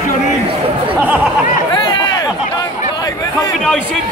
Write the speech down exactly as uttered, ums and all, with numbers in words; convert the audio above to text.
Combination.